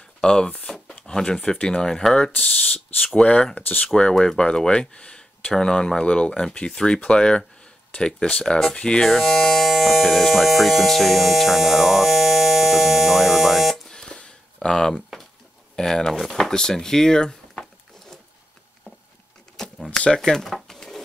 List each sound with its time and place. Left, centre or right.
0.2 s speech: centre
3.8 s speech: centre
9.1 s speech: centre
13.8 s a sound: centre
15.7 s speech: centre
19.5 s a sound: centre